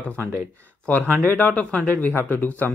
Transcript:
Of 100. For 100 out of 100 we have to do some.